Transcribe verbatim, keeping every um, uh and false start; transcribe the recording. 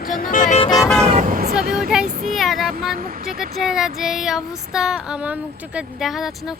জন্য কয়েকটা ছবি উঠাইছি। আর আমার মুখ চোখের চেহারা যেই অবস্থা, আমার মুখ চোখে দেখা যাচ্ছে না।